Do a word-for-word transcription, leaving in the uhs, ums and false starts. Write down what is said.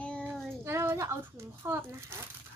แล้วเราก็จะเอาถุงครอบนะคะ